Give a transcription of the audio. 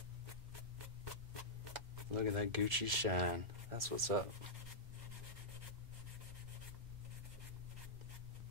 Look at that Gucci shine. That's what's up.